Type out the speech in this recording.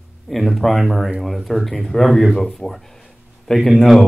in the primary on the 13th, whoever you vote for, they can know.